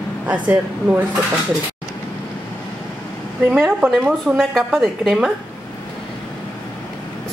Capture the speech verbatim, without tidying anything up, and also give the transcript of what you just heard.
A hacer nuestro pastel. Primero ponemos una capa de crema.